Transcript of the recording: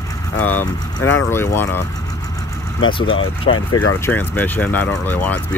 And I don't really want to mess with trying to figure out a transmission. I don't really want it to be